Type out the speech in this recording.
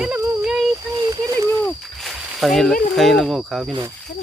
ละงูไงไข่เฮ็ดละงู ไข่เห็ดละโงกขาวพี่น้อง